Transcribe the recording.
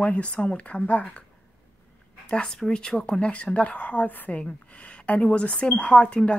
When his son would come back. That spiritual connection, that heart thing. And it was the same heart thing that